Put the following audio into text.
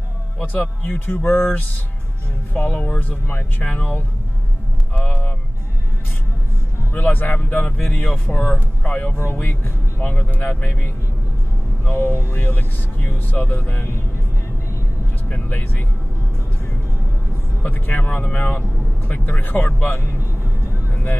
What's up, YouTubers and followers of my channel? Realize I haven't done a video for probably over a week, longer than that maybe. No real excuse other than just been lazy to put the camera on the mount, click the record button, and then